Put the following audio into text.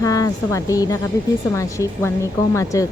ค่ะสวัสดีนะคะพี่ๆสมาชิกวันนี้ก็มาเจอ